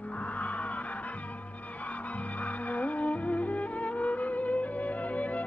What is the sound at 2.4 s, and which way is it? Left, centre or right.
Music, left.